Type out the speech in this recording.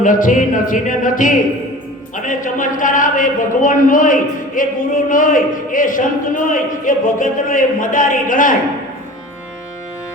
નથી, નથી ને નથી. અને ચમત્કાર આવે એ ભગવાન નોય, એ ગુરુ નોય, એ સંત નોય, એ ભગત નો, એ મદારી ગણાય.